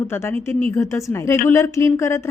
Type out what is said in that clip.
होतात आणि ते निघतच नाही. रेग्युलर क्लीन करत.